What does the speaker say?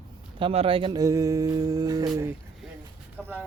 ทำอะไรกันเอ่ย กำลัง